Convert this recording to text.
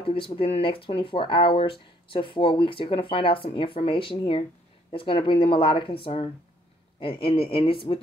Through this within the next 24 hours to 4 weeks. They're going to find out some information here that's going to bring them a lot of concern. And it's within